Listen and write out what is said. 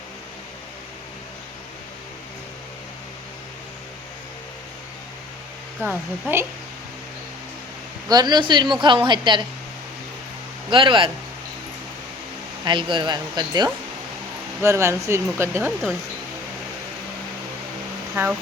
કાં હે ભાઈ, ઘરનું સુરમું ખાવું હોય તારે? ગરવાનું હાલ ગરવાનું કરી દે હો, ગરવાનું સુરમું કરી દે હો ને થોડી ખાવ.